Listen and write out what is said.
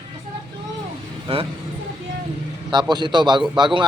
Masarap to. Ha? Masarap yan. Tapos ito, bagong